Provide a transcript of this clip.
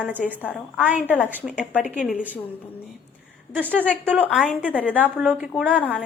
చేస్తారో ఆ ఇంట లక్ష్మి ఎప్పటికీ నిలిచి ఉంటుంది. దుష్టశక్తులు ఆ ఇంటి దరిదాపులోకి కూడా రాలేవు.